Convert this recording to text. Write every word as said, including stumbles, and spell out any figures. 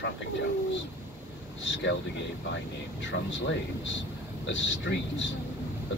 Traffic jams. Skeldergate by name translates as Street.